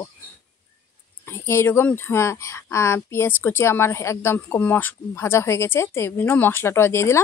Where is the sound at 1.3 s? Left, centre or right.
Left.